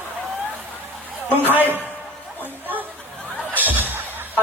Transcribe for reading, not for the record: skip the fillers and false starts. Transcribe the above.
มึงใคร